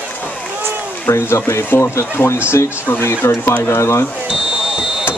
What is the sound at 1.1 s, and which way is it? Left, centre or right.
Speech, left.